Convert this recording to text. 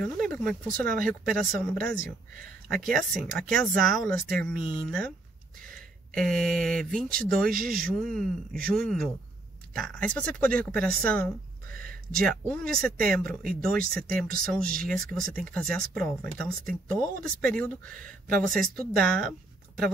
Eu não lembro como é que funcionava a recuperação no Brasil. Aqui é assim, aqui as aulas terminam 22 de junho, tá? Aí se você ficou de recuperação, dia 1 de setembro e 2 de setembro são os dias que você tem que fazer as provas. Então, você tem todo esse período pra você estudar, pra